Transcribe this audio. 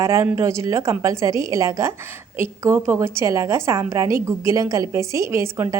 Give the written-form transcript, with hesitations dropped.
వారం రోజుల్లో కంపల్సరీ ఇలాగా ఎక్కువ పొగొచ్చేలాగా సాంబ్రాణి గుగ్గిలం కలిపేసి వేసుకుంటాను.